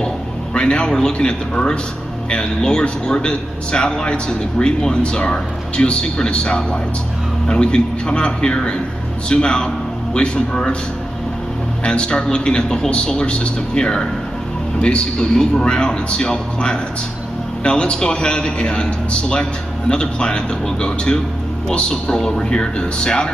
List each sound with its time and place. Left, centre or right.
0.6 s a man's voice: centre
11.8 s a man's voice: centre